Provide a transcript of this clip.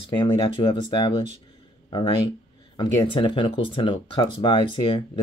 Family that you have established. All right. I'm getting Ten of Pentacles, Ten of Cups vibes here.